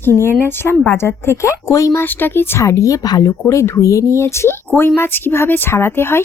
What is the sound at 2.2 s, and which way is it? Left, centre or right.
Speech, left.